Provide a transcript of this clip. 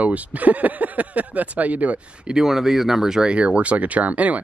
That's how you do it. You do one of these numbers right here. Works like a charm. Anyway.